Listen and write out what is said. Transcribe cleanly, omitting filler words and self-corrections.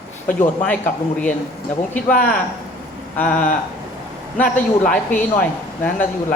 ประโยชน์มาให้กับโรงเรียนแต่ผมคิดว่า น่าจะอยู่หลายปีหน่อยนะน่าจะอยู่